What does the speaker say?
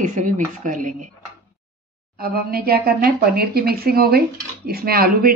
इसे भी मिक्स कर लेंगे। अब हमने क्या करना है, पनीर की मिक्सिंग हो गई, इसमें आलू भी।